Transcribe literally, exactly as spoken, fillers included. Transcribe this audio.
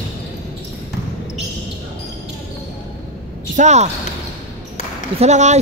Isa. Isa lang ah.